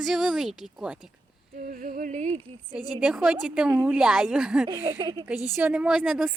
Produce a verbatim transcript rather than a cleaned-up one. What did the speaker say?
Вже великий котик. Ти вже великий. Каже, де хочу, там гуляю. Каже, що не можна до.